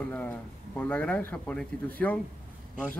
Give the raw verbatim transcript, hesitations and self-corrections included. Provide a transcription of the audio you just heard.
La, por la granja, por la institución.